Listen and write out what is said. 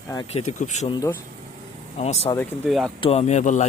খেতে খুব সুন্দর। আমার ছাদে কিন্তু এই আখটাও আমি আবার।